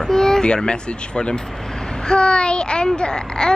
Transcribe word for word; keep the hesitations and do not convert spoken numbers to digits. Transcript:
Yeah. You got a message for them? Hi, and uh,